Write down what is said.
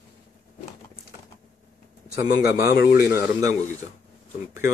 참 뭔가 마음을 울리는 아름다운 곡이죠. 좀 표현.